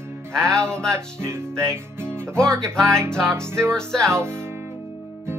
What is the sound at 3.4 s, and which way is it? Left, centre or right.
Music, right.